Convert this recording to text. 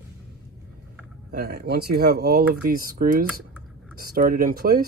All right, once you have all of these screws started in place,